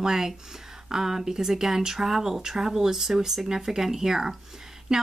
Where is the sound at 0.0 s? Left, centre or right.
Centre.